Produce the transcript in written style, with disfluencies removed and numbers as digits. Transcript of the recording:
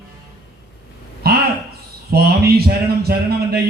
ആ സ്വാമി ശരണം ശരണം എന്റെ.